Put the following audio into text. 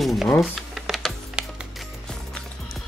У нас.